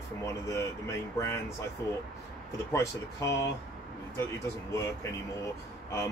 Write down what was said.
From one of the main brands. I thought for the price of the car, it doesn't work anymore.